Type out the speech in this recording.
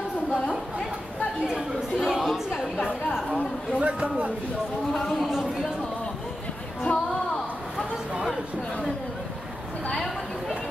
장소인가요? 네? 딱 이 장소. 근데 위치가 여기가 아니라 여기 바로 여기여서. 저 하고 싶은 말 있어요. 저 나영 언니 생일.